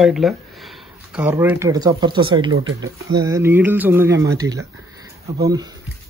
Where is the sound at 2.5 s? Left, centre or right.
Right.